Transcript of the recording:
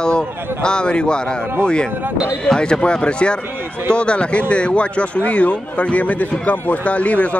A averiguar, muy bien. Ahí se puede apreciar, toda la gente de Huacho ha subido, prácticamente su campo está libre.